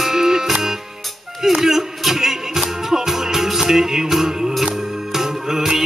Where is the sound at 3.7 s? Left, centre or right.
Centre.